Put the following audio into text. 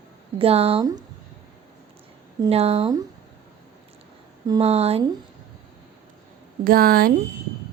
ગામ, નામ, માન, ગાન.